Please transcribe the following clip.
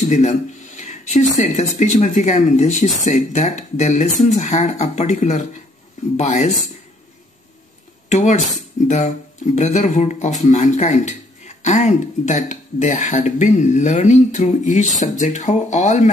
दिलं. She said, त्या स्पीचमध्ये काय म्हणते, she said that the lessons had a particular bias towards the brotherhood of mankind and that they had been learning through each subject how all.